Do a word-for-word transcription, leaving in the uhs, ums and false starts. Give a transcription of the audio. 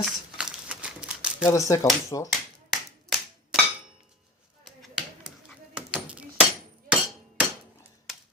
Ya da size kalmış, zor.